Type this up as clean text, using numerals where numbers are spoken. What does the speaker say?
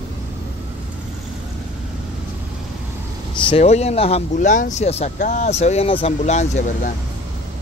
Se oyen las ambulancias acá, se oyen las ambulancias, ¿verdad?